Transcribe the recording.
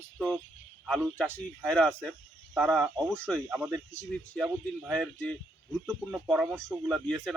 সমস্ত আলু চাষি ভাইরা আছেন তারা অবশ্যই আমাদের কৃষিবিদ শিহাবুদ্দিন ভাইয়ের যে গুরুত্বপূর্ণ পরামর্শগুলো দিয়েছেন।